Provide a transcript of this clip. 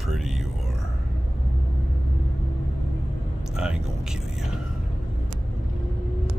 Pretty you are. I ain't gonna kill you.